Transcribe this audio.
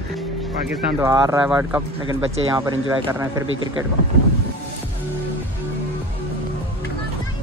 पाकिस्तान तो हार रहा है वर्ल्ड कप, लेकिन बच्चे यहाँ पर इंजॉय कर रहे हैं फिर भी क्रिकेट को।